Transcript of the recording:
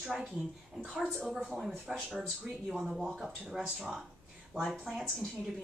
Striking, and carts overflowing with fresh herbs greet you on the walk up to the restaurant. Live plants continue to be